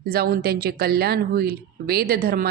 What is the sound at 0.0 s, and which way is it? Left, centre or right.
Speech, right.